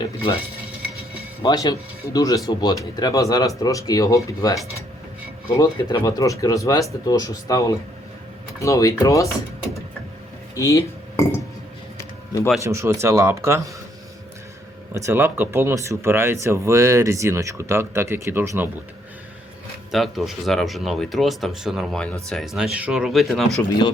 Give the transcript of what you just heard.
Підвести. Бачимо, дуже свободний. Треба зараз трошки його підвести. Колодки треба трошки розвести, тому що вставили новий трос. І ми бачимо, що оця лапка повністю впирається в резиночку, так як і должно бути. Так, тому що зараз вже новий трос, там все нормально. Це. Значить, що робити нам, щоб його